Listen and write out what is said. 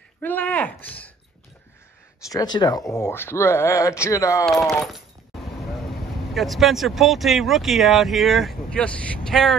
Relax. Stretch it out. Oh, stretch it out. Got Spencer Pulte, rookie out here, just tearing.